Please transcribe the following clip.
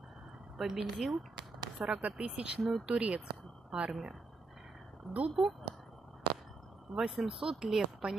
Победил 40-тысячную турецкую армию. Дубу 800 лет. По